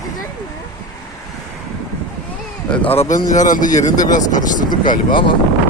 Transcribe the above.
Evet, arabanın herhalde yerini de biraz karıştırdık galiba ama.